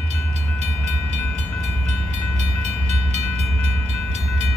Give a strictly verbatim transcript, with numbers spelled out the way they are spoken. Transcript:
(no speech)